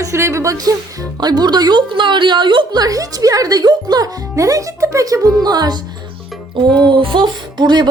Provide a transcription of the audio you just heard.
Şuraya bir bakayım. Ay burada yoklar ya, yoklar, hiçbir yerde yoklar. Nereye gitti peki bunlar? Of of, buraya.